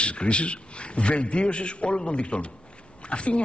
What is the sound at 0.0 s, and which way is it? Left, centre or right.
Speech, left.